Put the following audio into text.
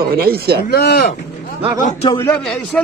بن عيسى. لا، التويله بن عيسى.